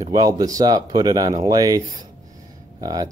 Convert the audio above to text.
Could weld this up, put it on a lathe,